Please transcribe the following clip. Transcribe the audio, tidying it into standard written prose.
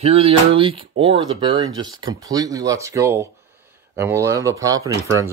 Hear the air leak, or the bearing just completely lets go. And what will end up happening, friends,